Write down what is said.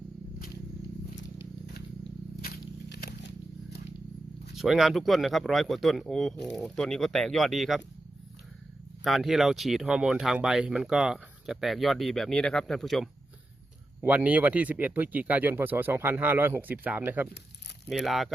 สวยงามทุกต้นนะครับ100 กว่าต้นโอ้โหต้นนี้ก็แตกยอดดีครับ การที่เราฉีดฮอร์โมนทางใบมันก็จะแตกยอดดีแบบนี้นะครับท่านผู้ชม วันนี้วันที่ 11 พฤศจิกายน พศ 2563 นะครับ เวลา